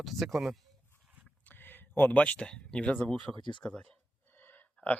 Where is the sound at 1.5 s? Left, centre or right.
Left.